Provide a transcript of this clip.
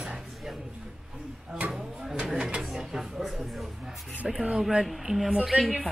It's like a little red enamel teapot.